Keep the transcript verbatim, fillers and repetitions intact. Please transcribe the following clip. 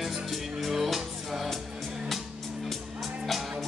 In your side. I